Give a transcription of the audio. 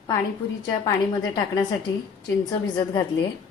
पाणीपुरीच्या पाणीमध्ये टाकण्यासाठी चिंच भिजत घातली आहे.